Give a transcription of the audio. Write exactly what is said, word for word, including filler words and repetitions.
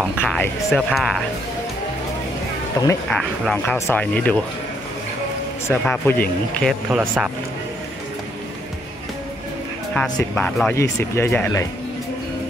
ของขายเสื้อผ้า ตรงนี้อ่ะลองเข้าซอยนี้ดู เสื้อผ้าผู้หญิงเคสโทรศัพท์ ห้าสิบบาท หนึ่งร้อยยี่สิบเยอะแยะเลย